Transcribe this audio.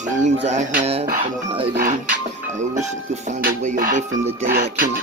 Dreams I have been hiding. I wish I could find a way away from the day I cannot.